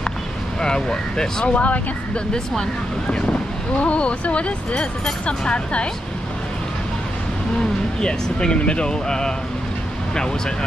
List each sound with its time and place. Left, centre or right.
0.6 s speech: centre
1.4 s speech: left
3.1 s speech: left
8.0 s speech: left